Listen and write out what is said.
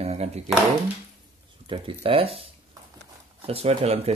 Yang akan dikirim sudah dites sesuai dalam.